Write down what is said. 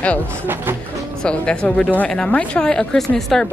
else. So that's what we're doing. And I might try a Christmas Starbucks.